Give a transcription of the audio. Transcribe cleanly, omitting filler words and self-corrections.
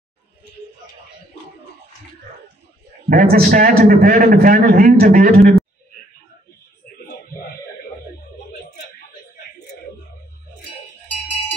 That's the start of the third and the final heat of the 800.